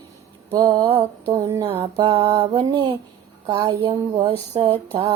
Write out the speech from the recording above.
ભક્તોના ભાવને કાયમ વશ.